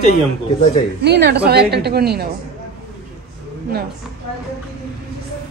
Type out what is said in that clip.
चाहिए हमको। कितना चाहिए? নিয়ে নাও, ওটা সবাই একটা একটা করে নিয়ে নেবো। না।